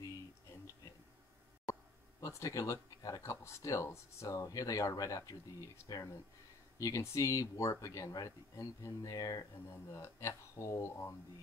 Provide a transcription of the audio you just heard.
The endpin. Let's take a look at a couple stills. So here they are right after the experiment. You can see warp again right at the endpin there, and then the F hole on the